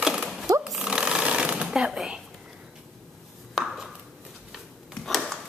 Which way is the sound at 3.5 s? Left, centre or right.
Centre.